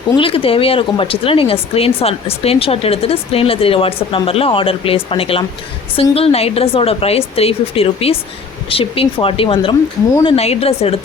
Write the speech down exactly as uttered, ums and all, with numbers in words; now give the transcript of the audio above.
உங்களுக்கு தேவையாக இருக்கும் பட்சத்தில் நீங்கள் ஸ்க்ரீன்ஷாட் ஸ்க்ரீன்ஷாட் எடுத்துகிட்டு ஸ்க்ரீனில் தெரியிற வாட்ஸ்அப் நம்பரில் ஆர்டர் ப்ளேஸ் பண்ணிக்கலாம். சிங்கிள் நைட் ட்ரெஸ்ஸோட price three fifty rupees, shipping forty வந்துடும். மூணு நைட் ட்ரெஸ் எடுத்து.